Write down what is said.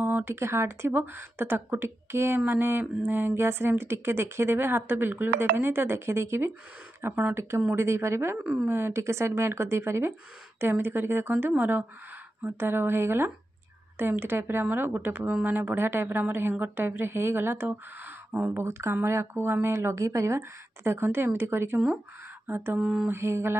ଟିକେ ହାର୍ଡ଼ ଥିବ, ତ ତାକୁ ଟିକେ ମାନେ ଗ୍ୟାସ୍ରେ ଏମିତି ଟିକେ ଦେଖେଇଦେବେ, ହାତ ବିଲକୁଲ ବି ଦେବେନି। ତ ଦେଖେଇ ଦେଇକି ବି ଆପଣ ଟିକେ ମୋଡ଼ି ଦେଇପାରିବେ, ଟିକେ ସାଇଡ଼୍ ବେଣ୍ଡ କରିଦେଇପାରିବେ। ତ ଏମିତି କରିକି ଦେଖନ୍ତୁ, ମୋର ତା'ର ହେଇଗଲା। ତ ଏମିତି ଟାଇପ୍ରେ ଆମର ଗୋଟେ ମାନେ ବଢ଼ିଆ ଟାଇପ୍ର ଆମର ହ୍ୟାଙ୍ଗର୍ ଟାଇପ୍ରେ ହେଇଗଲା। ତ ବହୁତ କାମରେ ଆକୁ ଆମେ ଲଗେଇ ପାରିବା। ତ ଦେଖନ୍ତୁ, ଏମିତି କରିକି ମୁଁ ତ ହେଇଗଲା।